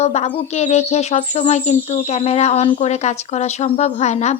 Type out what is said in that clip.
বাবুকে রেখে সব সময় কিন্তু ক্যামেরা অন করে কাজ করা সম্ভব হয় না।